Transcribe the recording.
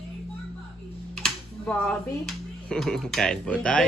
Bobby. Kain po tayo.